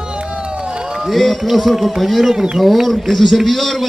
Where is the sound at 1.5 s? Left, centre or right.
Centre.